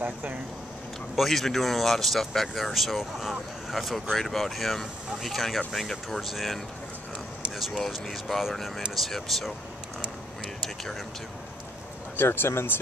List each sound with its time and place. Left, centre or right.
0.0 s speech: right
1.1 s speech: centre
12.2 s speech: left